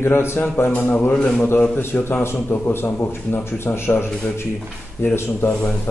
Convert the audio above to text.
Միգրացիան պայմանավորել է մոտավորապես 70% ամբողջ բնակչության շարժի վերջի 30 տարվա։